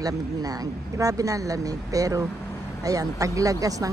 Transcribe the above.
Lamig na. Grabe na ang lamig. Pero, ayan, taglagas ng